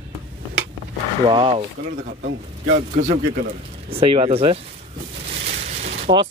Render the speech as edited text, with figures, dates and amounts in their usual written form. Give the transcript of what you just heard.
वाह, कलर दिखाता हूँ, क्या गजब के कलर है। सही बात है सर।